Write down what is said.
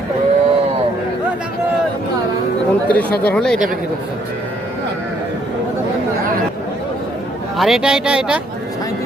29,000 হলে এটা বিক্রি করতে চাচ্ছে। আর এটা এটা এটা?